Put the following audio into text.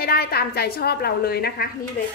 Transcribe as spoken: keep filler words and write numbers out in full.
ได้ตามใจชอบเราเลยนะคะ นี่เลย